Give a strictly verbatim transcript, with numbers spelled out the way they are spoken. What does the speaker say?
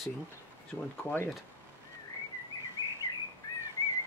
Seen, he's went quiet.